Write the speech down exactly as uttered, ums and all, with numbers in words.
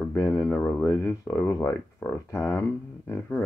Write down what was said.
Been in a religion, so it was like first time in forever.